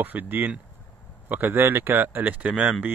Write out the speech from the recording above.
في الدين، وكذلك الاهتمام.